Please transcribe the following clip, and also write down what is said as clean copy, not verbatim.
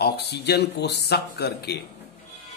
Oxygen को सक करके।